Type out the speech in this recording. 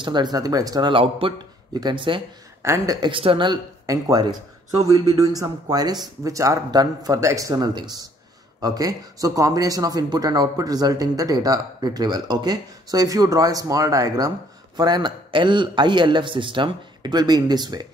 That is nothing but external output, you can say, and external enquiries. So we'll be doing some queries which are done for the external things. Okay, so combination of input and output resulting the data retrieval. Okay, so if you draw a small diagram for an ILF system, it will be in this way.